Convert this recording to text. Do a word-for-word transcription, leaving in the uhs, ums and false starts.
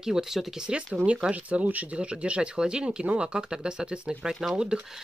Такие вот все-таки средства, мне кажется, лучше держать в холодильнике. Ну, а как тогда, соответственно, их брать на отдых?